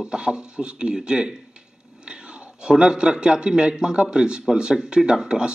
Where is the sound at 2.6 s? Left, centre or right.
Right.